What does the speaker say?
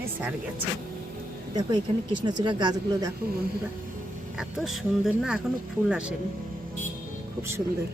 Sir গেছে। দেখো এখানে কৃষ্ণচূড়া গাছগুলো দেখো বন্ধুরা, এত সুন্দর না, এখনো ফুল আসেনি, খুব সুন্দর।